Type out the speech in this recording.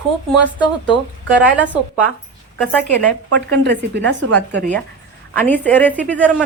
खूप मस्त होतो, करायला सोपा. कसा केलाय पटकन रेसिपीला सुरुवात करूया. आणि रेसिपी जर